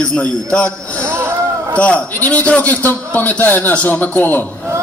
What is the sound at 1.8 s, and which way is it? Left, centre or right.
A man's voice, left.